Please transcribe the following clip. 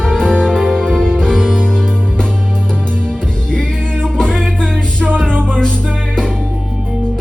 І любити, що любиш ти.